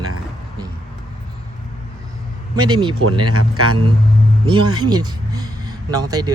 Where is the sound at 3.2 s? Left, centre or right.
Right.